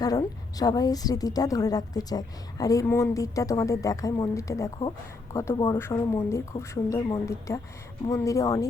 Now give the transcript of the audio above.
কারণ সবাই এই স্মৃতিটা ধরে রাখতে চায়। আর এই মন্দিরটা তোমাদের দেখায়, মন্দিরটা দেখো কত বড় সড়ো মন্দির, খুব সুন্দর মন্দিরটা। মন্দিরে অনেক।